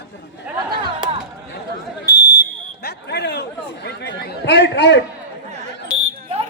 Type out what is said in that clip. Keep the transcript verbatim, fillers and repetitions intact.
Right out.